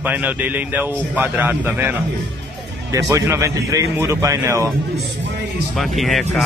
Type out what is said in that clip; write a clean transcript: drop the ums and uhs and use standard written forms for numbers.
O painel dele ainda é o quadrado, tá vendo? Depois de 93 muda o painel, ó. Banco em.